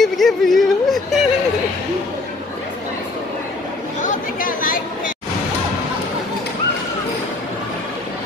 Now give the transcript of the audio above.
Even get for you. I don't think I like that.